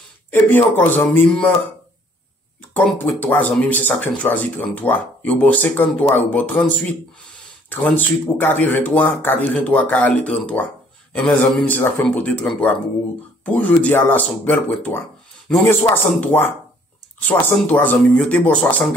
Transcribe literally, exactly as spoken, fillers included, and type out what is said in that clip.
Et puis encore zanmi m, comme pour trois zanmi m, c'est ça que je choisi trente-trois. Yo bon cinquante-trois, yo bon trente-huit. trente-huit pour quatre-vingt-trois, quatre-vingt-trois ka aller trente-trois. Et mes amis, c'est ça que je porter trente-trois pour pour jeudi à la son bel pour trois. Nous avons soixante-trois. soixante-trois zanmi m, yo te bon soixante.